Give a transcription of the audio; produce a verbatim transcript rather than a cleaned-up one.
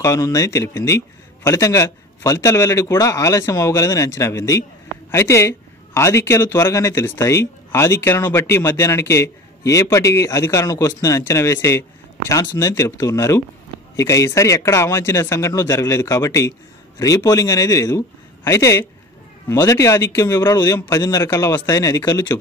కానుందని తెలిపింది. ఫలితంగా ఫలితాల వెల్లడి కూడా ఆలస్యం అవగలదని అంచనా వేసింది. అయితే ఆధిక్యాలు త్వరగానే తెలుస్తాయి. ఆధిక్యాలను బట్టి మధ్యాహ్నానికే ఏ పార్టీ అధికారంలోకి వస్తుందని అంచనా వేసే ఛాన్స్ ఉందని తెలుపుతూ ఉన్నారు. ఇక ఈసారి ఎక్కడ అవాంఛనీయ సంఘటనలు జరగలేదు కాబట్టి రీపోలింగ్ అనేది లేదు. అయితే మొదటి ఆధిక్యం వివరాలు ఉదయం పదిన్నర కల్లా వస్తాయని అధికారులు చెబుతున్నారు.